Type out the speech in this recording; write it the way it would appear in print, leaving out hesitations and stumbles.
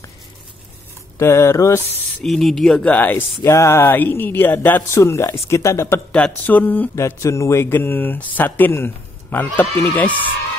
Terus ini dia guys. Ya, ini dia Datsun guys. Kita dapat Datsun Wagon Satin. Mantep ini guys.